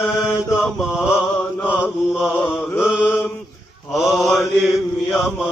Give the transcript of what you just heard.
Aman Allah'ım, halim yaman.